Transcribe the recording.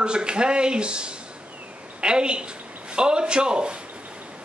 A case. 8, ocho.